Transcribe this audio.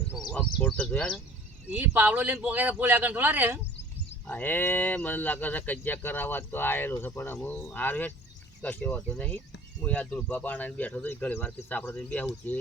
આમ ફોડ તો જોયા છે. ઈ પાવડો લઈને પોકે તો પોલ્યા આગળ થોડા રે. હા, એ મને લાગે છે કજિયા કરાવવા તો આયેલો છે, પણ હું હારું હેઠ, કશો વાંધો નહીં. હું યાર ધ્રુભા પાણાને બેઠો તો ઘણી વાર કે સાપડો થઈને બેહું છે.